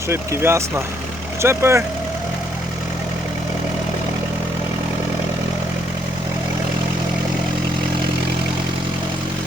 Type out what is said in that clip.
Szybki wjazd na przyczepę.